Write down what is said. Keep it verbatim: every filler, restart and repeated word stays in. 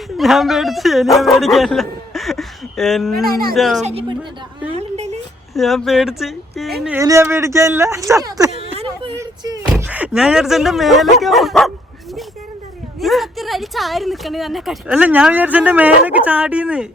ഞാൻ പേടിച്ച്, ഇനി ഞാൻ പേടിക്കാനില്ല. എന്റെ അമ്മ. ഞാൻ പേടിച്ച്, ഇനി ഇനി ഞാൻ പേടിക്കാനില്ല. ചത്ത്. ഞാൻ വിചാരിച്ച എന്റെ മേലൊക്കെ നീ സത്യം അതിൽ ചാരി നിക്കണേ തന്നെ കടി. അല്ല, ഞാൻ വിചാരിച്ച എന്റെ മേലൊക്കെ ചാടിന്ന്.